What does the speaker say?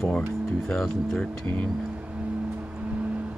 4th, 2013.